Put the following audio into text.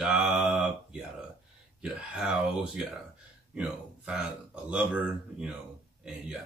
Job, you gotta get a house, you gotta, find a lover, and you gotta